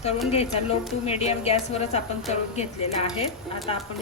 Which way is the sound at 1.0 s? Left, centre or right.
Centre.